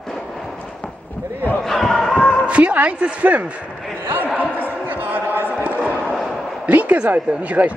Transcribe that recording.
4-1 ist 5. Linke Seite, nicht rechte.